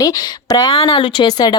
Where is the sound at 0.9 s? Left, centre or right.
Left.